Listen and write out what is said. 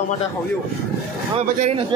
માટે આવ્યું અમે બચારીને.